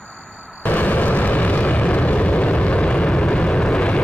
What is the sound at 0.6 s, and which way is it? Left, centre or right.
Explosion, left.